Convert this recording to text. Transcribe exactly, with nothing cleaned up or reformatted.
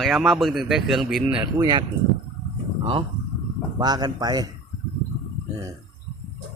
เอามาเบิ่งตั้งแต่เครื่องบินน่ะคู่ยักษ์ เอา ว่ากันไป เออ